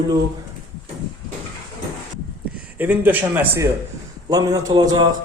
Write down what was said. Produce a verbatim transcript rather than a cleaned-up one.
Evin döşəməsi laminat olacaq.